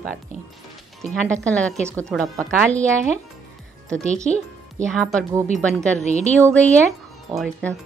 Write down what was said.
बात नहीं। तो यहाँ ढक्कन लगा के इसको थोड़ा पका लिया है। तो देखिए यहाँ पर गोभी बनकर रेडी हो गई है और इतना।